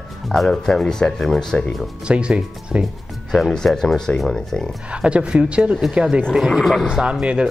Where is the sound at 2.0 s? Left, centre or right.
Centre.